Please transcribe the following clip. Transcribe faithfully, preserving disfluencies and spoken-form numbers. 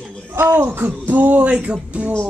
Oh, good boy, good boy.